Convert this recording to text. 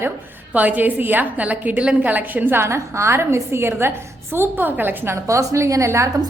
Purchase ചെയ്യുക. നല്ല കിടിലൻ കളക്ഷൻസ് ആണ്, ആരും മിസ് ചെയ്യരുത്. സൂപ്പർ കളക്ഷൻ ആണ്. പേഴ്സണലി ഞാൻ എല്ലാവർക്കും.